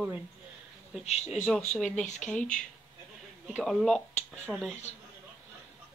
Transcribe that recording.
Which is also in this cage. We got a lot from it.